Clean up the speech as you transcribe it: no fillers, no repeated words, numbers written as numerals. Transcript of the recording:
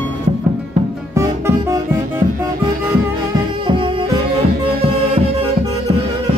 (no speech)